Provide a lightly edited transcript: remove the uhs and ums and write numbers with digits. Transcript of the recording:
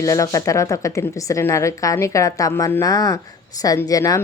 పిల్లలు ఒక తర్వాత ఒక తినిపిస్తున్నారు. కానీ ఇక్కడ తమన్నా, సంజన.